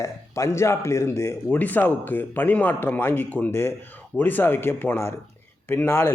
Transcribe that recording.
பஞ்சாபிலிருந்து ஒடிசாவுக்கு பணிமாற்றம் வாங்கி கொண்டு ஒடிசாவுக்கே போனார். பின்னால்.